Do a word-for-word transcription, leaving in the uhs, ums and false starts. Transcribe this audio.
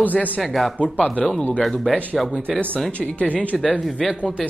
O Z S H por padrão no lugar do Bash é algo interessante e que a gente deve ver acontecer.